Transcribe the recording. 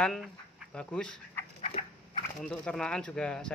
Bagus. Untuk ternakan juga.